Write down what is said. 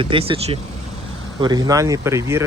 Тисячі. Оригінальний, перевірений.